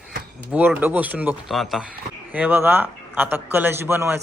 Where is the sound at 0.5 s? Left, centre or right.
Centre.